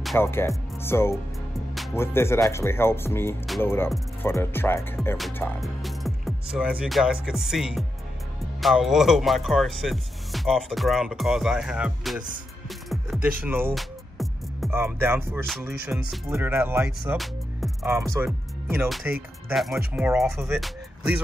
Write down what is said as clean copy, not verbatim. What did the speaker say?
Hellkat. So with this, it actually helps me load up for the track every time. So as you guys could see how low my car sits off the ground because I have this additional Downforce Solution splitter that lights up. So it, you know, take that much more off of it. These